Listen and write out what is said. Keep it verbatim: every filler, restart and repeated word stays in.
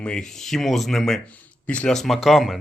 Хімозними післясмаками.